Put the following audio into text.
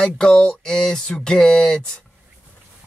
My goal is to get.